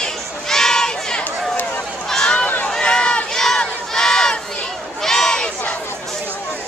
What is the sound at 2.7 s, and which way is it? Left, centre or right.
Crowd, centre.